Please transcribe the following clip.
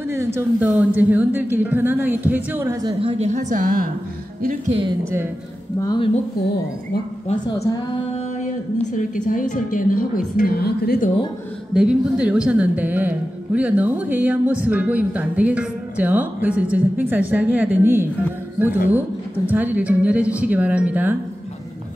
이번에는 좀 더 이제 회원들끼리 편안하게 캐주얼하게 하자 이렇게 이제 마음을 먹고 와서 자연스럽게 자유스럽게는 하고 있으나 그래도 내빈분들이 오셨는데 우리가 너무 해이한 모습을 보이면 또 안 되겠죠. 그래서 이제 행사를 시작해야 되니 모두 좀 자리를 정렬해 주시기 바랍니다.